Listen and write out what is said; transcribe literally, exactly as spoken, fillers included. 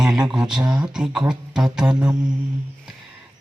తెలుగు జాతి గొప్పతనం.